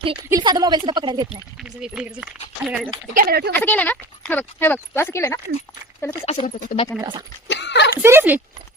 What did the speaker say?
हिला साधं मोबाईल सुद्धा पकडायला देत नाही. असं करायचं. कॅमेरा ठेव. असं केलं ना, हे बघ, हे बघ, तू असं केलं ना, त्याला कसं असं करतो, बॅक कॅमेरा असा. सिरियसली.